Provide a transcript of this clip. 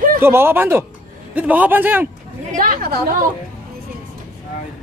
Tuh bawa apaan tuh? Itu bawa apaan sayang? Enggak, no.